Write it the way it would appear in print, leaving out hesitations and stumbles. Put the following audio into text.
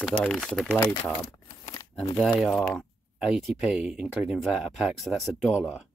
Those for the BladeHub, and they are 80p including VAT a pack, so that's $1.